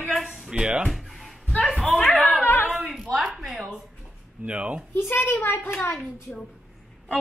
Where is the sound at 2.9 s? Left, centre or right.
Centre.